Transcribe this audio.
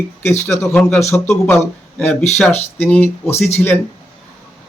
কেসটা তখনকার সত্যগোপাল বিশ্বাস, তিনি ওসি ছিলেন।